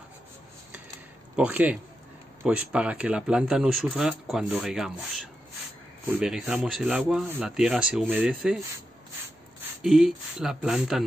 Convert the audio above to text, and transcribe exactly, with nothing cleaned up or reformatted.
¿Por qué? Pues para que la planta no sufra cuando regamos. Pulverizamos el agua, la tierra se humedece y la planta no.